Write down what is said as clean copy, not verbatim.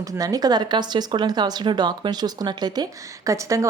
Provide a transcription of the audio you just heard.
ఉంటుందండి. ఇక దరఖాస్తు చేసుకోవడానికి అవసరమైన డాక్యుమెంట్స్ చూసుకున్నట్లయితే ఖచ్చితంగా.